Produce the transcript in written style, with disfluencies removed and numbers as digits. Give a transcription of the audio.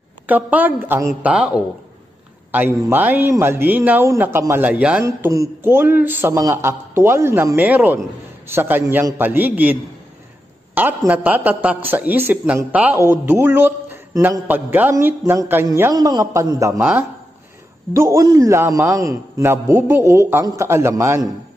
Kapag ang tao ay may malinaw na kamalayan tungkol sa mga aktwal na meron sa kanyang paligid at natatatak sa isip ng tao dulot ng paggamit ng kanyang mga pandama, doon lamang nabubuo ang kaalaman.